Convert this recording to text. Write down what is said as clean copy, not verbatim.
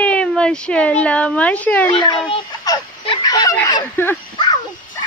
माशाअल्लाह माशाअल्लाह।